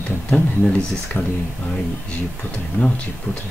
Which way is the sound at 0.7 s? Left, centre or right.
Left.